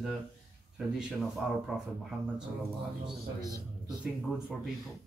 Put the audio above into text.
The tradition of our Prophet Muhammad sallallahu alaihi wasallam, to think good for people.